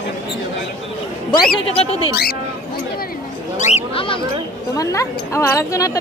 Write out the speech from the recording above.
বয়স হয়েছে কতদিন? তোমার না? আবার আরেকজন।